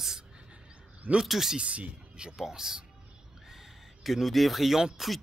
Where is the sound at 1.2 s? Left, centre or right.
Centre.